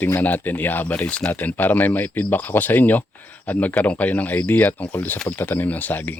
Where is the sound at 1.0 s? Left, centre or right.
Centre.